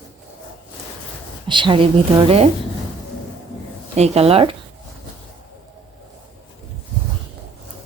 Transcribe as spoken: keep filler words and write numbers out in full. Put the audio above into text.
শাড়ির ভিতরে এই কালার।